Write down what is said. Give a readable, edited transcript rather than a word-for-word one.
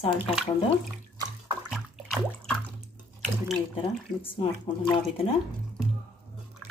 Salt ಹಾಕ್ಕೊಂಡು ಅದನ್ನು ಈ ಥರ ಮಿಕ್ಸ್ ಮಾಡಿಕೊಂಡು ನಾವು ಇದನ್ನು.